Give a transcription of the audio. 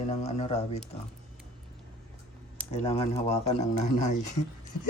Ng ano, rabbit, oh. Kailangan hawakan ang nanay.